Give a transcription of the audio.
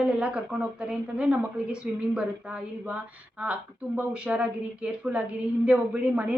ಎಲ್ಲ ಕರ್ಕೊಂಡು ಹೋಗ್ತಾರೆ ಅಂತಂದರೆ ನಮ್ಮ ಮಕ್ಕಳಿಗೆ ಸ್ವಿಮ್ಮಿಂಗ್ ಬರುತ್ತಾ ಇಲ್ವಾ, ತುಂಬ ಹುಷಾರಾಗಿರಿ, ಕೇರ್ಫುಲ್ಲಾಗಿರಿ, ಹಿಂದೆ ಹೋಗಬೇಡಿ, ಮನೆ.